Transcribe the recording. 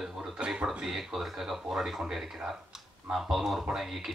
ஒரு திரைப்படத்தை இயக்குவதற்காக போராடி கொண்டே இருக்கிறார். நான் 11 படம் இயக்கி.